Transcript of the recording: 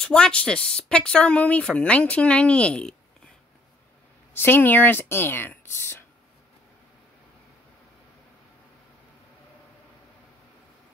Watch this Pixar movie from 1998. Same year as Antz.